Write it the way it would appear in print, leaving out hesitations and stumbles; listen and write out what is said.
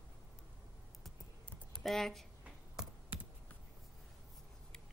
Back.